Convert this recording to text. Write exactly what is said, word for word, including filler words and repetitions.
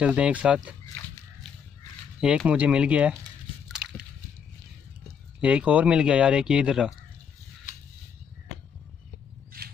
चलते हैं एक साथ। एक मुझे मिल गया है, एक और मिल गया यार, एक ये इधर रहा।